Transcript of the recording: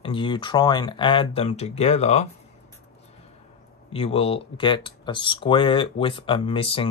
and you try and add them together, you will get a square with a missing